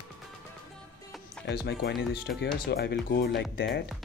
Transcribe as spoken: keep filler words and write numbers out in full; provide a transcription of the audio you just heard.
As my coin is stuck here, so I will go like that.